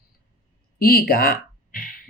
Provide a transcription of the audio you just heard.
ಈಗ.